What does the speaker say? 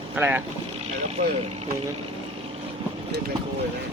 อะไรอ่ะ ไอ้เปอร์ อืม เล่นไมโครเลยนะ